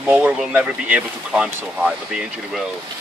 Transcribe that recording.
Mower will never be able to climb so high, but the engine will.